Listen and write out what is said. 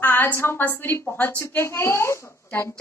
आज हम मसूरी पहुंच चुके हैं।